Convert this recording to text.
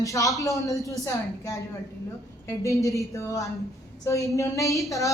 షాక్లో ఉన్నది చూసామండి క్యాజువాలిటీలో, హెడ్ ఇంజరీతో అన్ని. సో ఇన్ని ఉన్నాయి. తర్వాత.